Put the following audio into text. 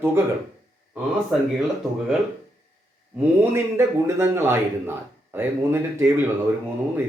തുകകൾ, ആ സംഖ്യകളുടെ തുകകൾ 3-ന്റെ ഗുണിതങ്ങളായിരുന്നാൽ, അതായത് 3-ന്റെ ടേബിളിൽ വന്ന ഒരു 3 3.